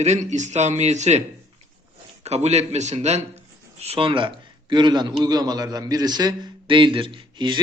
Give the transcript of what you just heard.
İslamiyet'i kabul etmesinden sonra görülen uygulamalardan birisi değildir. Hicri.